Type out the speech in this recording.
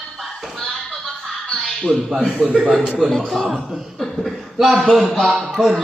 เปิ้นปัน เปิ้นปัน เปิ้นมะขาม ร้านเปิ้นปะ เปิ้นม